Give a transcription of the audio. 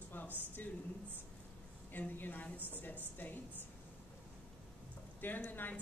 12 students in the United States. During the